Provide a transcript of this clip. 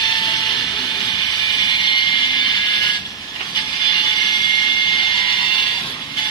(no speech)